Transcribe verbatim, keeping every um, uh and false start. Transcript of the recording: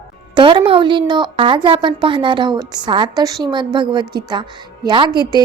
तर माऊलींनो, आज आपण पाहणार आहोत सात श्रीमद भगवद्गीता. या गीते.